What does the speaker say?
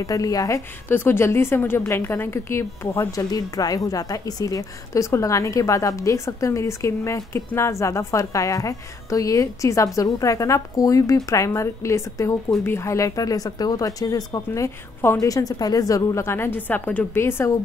लिया है, तो इसको जल्दी से मुझे ब्लेंड करना है क्योंकि बहुत जल्दी ड्राई हो जाता है, इसीलिए। तो इसको लगाने के बाद आप देख सकते हो मेरी स्किन में कितना ज़्यादा फ़र्क आया है। तो ये चीज़ आप ज़रूर ट्राई करना। आप कोई भी प्राइमर ले सकते हो, कोई भी हाइलाइटर ले सकते हो, तो अच्छे से इसको अपने फाउंडेशन से पहले ज़रूर लगाना है, जिससे आपका जो बेस है वो।